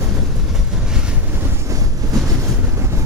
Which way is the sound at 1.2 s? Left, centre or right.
Right.